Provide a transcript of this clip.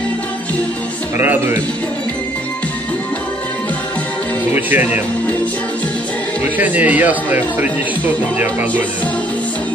Радует звучанием. Звучание ясное в среднечастотном диапазоне.